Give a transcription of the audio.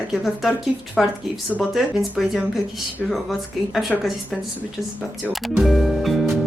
Takie we wtorki, w czwartki i w soboty, więc pojedziemy po jakieś świeże owocki, a przy okazji spędzę sobie czas z babcią.